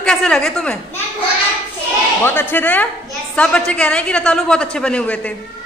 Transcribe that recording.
कैसे लगे तुम्हें? बहुत अच्छे थे। सब बच्चे कह रहे हैं कि रतालू बहुत अच्छे बने हुए थे।